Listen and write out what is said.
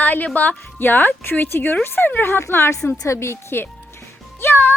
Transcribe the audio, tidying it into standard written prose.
Galiba. Ya küveti görürsen rahatlarsın tabii ki. Ya.